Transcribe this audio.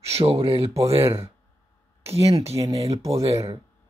Sobre el poder. ¿Quién tiene el poder?